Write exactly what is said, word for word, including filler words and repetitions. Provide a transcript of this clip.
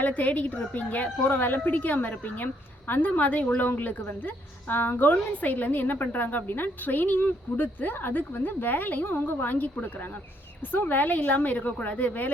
வேலை தேடிக்கிட்டு இருப்பீங்க, போகிற வேலை பிடிக்காமல் இருப்பீங்க. அந்த மாதிரி உள்ளவங்களுக்கு வந்து கவர்மெண்ட் சைட்லேருந்து என்ன பண்ணுறாங்க அப்படின்னா, ட்ரைனிங்கும் கொடுத்து அதுக்கு வந்து வேலையும் அவங்க வாங்கி கொடுக்குறாங்க. ஸோ வேலை இல்லாமல் இருக்கக்கூடாது, வேலை.